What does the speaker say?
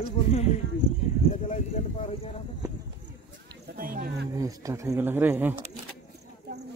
Start हो गया रे।